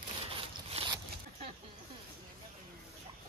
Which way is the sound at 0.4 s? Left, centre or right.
Centre.